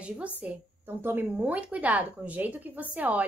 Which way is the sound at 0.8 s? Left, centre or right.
Right.